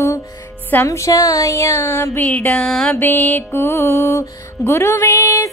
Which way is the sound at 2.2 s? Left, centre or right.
Left.